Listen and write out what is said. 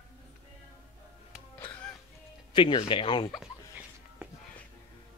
Finger down.